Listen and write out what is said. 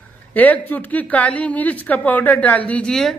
एक चुटकी काली मिर्च का पाउडर डाल दीजिए।